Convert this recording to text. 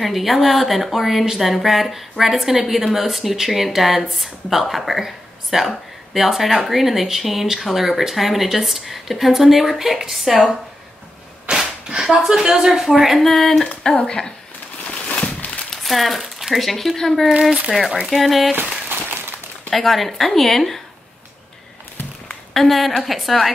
Turn to yellow, then orange, then red. Red is gonna be the most nutrient dense bell pepper. So they all start out green and they change color over time, and it just depends when they were picked. So that's what those are for. And then, oh, okay. Some Persian cucumbers, they're organic. I got an onion. And then, okay, so I